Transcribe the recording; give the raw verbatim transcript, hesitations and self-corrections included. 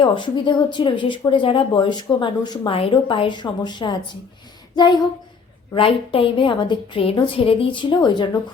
অসুবিধে হচ্ছিল, বিশেষ করে যারা বয়স্ক মানুষ, মায়েরও পায়ের সমস্যা আছে। যাই হোক, রাইট টাইমে আমাদের ট্রেনও ছেড়ে দিয়েছিল, ওই জন্য।